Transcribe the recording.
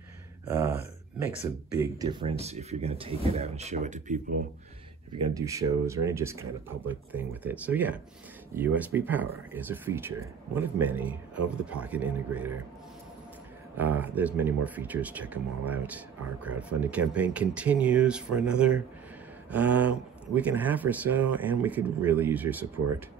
Makes a big difference if you're going to take it out and show it to people, if you're going to do shows or any just kind of public thing with it. So yeah, USB power is a feature, one of many, of the Pocket Integrator. There's many more features. Check them all out. Our crowdfunding campaign continues for another week and a half or so, and we could really use your support.